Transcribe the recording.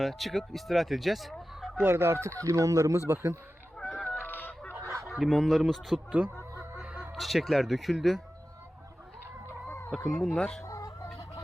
Çıkıp istirahat edeceğiz. Bu arada artık limonlarımız, bakın. Limonlarımız tuttu. Çiçekler döküldü. Bakın bunlar.